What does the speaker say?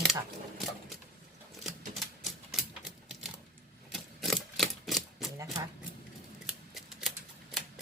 ค่ะ นี่นะคะ